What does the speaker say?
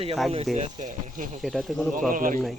থাকবে, সেটাতে কোনো প্রবলেম নাই।